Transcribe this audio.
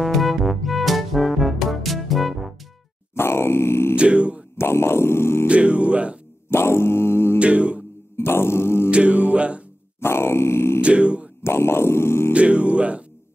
Bum do bum bum do bum do bum do bum do bum do.